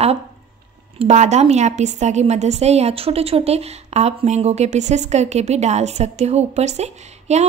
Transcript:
आप बादाम या पिस्ता की मदद से या छोटे छोटे आप मैंगो के पीसेस करके भी डाल सकते हो ऊपर से। यहाँ।